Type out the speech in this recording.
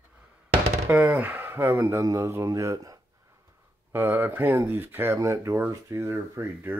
I haven't done those ones yet. I painted these cabinet doors too. They're pretty dirty.